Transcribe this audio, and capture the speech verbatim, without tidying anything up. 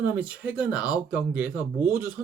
토트넘이 최근 아홉 경기에서 모두